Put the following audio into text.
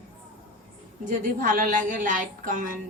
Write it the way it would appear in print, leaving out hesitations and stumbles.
যদি ভালো লাগে লাইক, কমেন্ট।